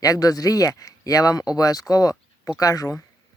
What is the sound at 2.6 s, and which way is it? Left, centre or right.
Speech, left.